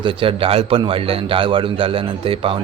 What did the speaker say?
त्याच्यात डाळ पण वाढल्या आणि डाळ वाढून झाल्यानंतर हे पाहुणे.